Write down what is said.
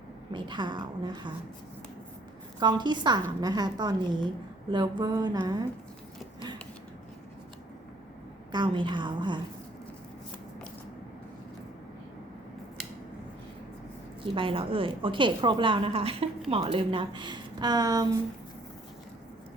ไม้เท้านะคะ กองที่ 3 นะคะ ตอนนี้ Lover นะ 9ไม้เท้าค่ะ กี่ใบแล้วเอ่ย โอเค ครบแล้วนะคะ หมอลืมนะ